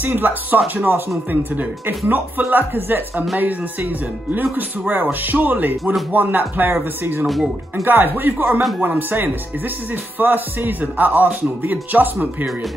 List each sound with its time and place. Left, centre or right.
0.0 s speech: right
4.3 s speech: right